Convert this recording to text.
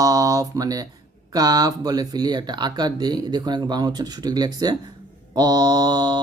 মানে কাফ বলে ফেলি, একটা আকার দিই। দেখুন এখন বাংলা উচ্চারণ সঠিক লেখছে।